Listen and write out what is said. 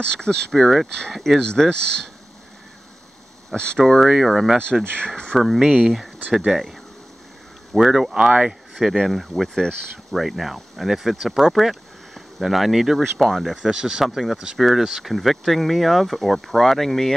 Ask the Spirit, is this a story or a message for me today? Where do I fit in with this right now? And if it's appropriate, then I need to respond. If this is something that the Spirit is convicting me of or prodding me